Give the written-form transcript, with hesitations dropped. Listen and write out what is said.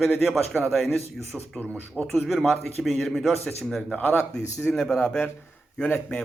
Belediye Başkan adayınız Yusuf Durmuş. 31 Mart 2024 seçimlerinde Araklı'yı sizinle beraber yönetmeye